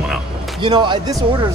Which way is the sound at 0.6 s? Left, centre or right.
Centre.